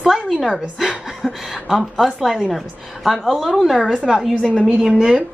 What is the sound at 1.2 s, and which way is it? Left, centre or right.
A woman's voice, centre.